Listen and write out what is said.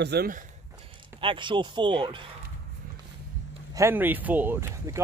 Of them, actual Ford, Henry Ford, the guy.